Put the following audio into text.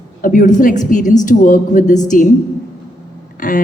A beautiful experience to work with this team.